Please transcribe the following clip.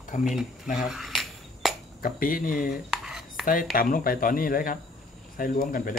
ขมิ้นนะครับ กะปินี่ใส่ตำลงไปตอนนี้เลยครับ ใส่รวมกันไปเลย